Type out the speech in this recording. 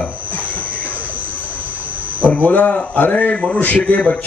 और बोला, अरे मनुष्य के बच्चे।